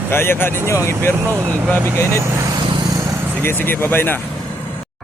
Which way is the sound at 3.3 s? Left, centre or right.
Left.